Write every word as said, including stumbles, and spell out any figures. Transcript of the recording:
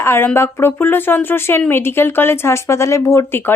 Arambagh Prafulla Chandra Sen medical college হাসপাতালে ভর্তি করে।